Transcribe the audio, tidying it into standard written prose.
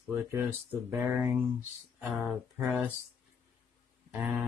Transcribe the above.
with just the bearings pressed. And